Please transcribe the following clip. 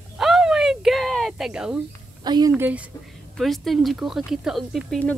Oh my God! Tagaw. Ayun guys, first time di ko kakita og pipino.